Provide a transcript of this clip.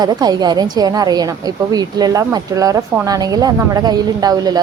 അത് കൈകാര്യം ചെയ്യാൻ അറിയണം. ഇപ്പോൾ വീട്ടിലുള്ള മറ്റുള്ളവരുടെ ഫോണാണെങ്കിൽ അത് നമ്മുടെ കയ്യിലുണ്ടാവില്ലല്ലോ.